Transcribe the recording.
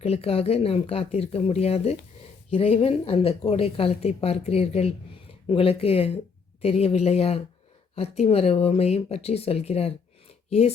நாட்களுக்காக நாம் காத்திருக்க முடியாது. இறைவன் அந்த கோடை காலத்தை பார்க்கிறீர்கள், உங்களுக்கு தெரியவில்லையா? அத்திமர உவமையும் பற்றி சொல்கிறார். இயேசு.